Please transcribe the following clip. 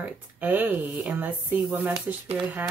A, and let's see what message Spirit has.